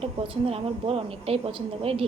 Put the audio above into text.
পছন্দ, আমার বর অনেকটাই পছন্দ করে।